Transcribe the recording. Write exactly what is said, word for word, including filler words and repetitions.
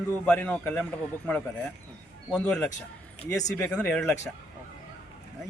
ಒಂದು ಬಾರಿ ನಾವು ಕಲ್ಯಾಣ ಮಂಟಪ ಬುಕ್ ಮಾಡ್ಬೇಕಾದ್ರೆ ಒಂದೂವರೆ ಲಕ್ಷ, ಎ ಸಿ ಬೇಕಂದ್ರೆ ಎರಡು ಲಕ್ಷ.